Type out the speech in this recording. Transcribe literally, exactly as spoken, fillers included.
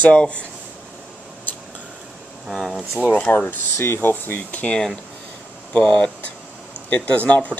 Itself, uh, it's a little harder to see, hopefully you can, but it does not protect.